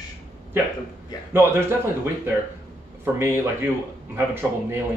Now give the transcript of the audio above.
Yeah. Yeah. No, there's definitely the weight there. For me, like you, I'm having trouble nailing.